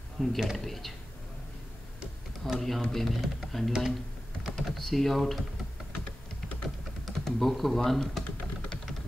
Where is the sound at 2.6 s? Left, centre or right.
Centre.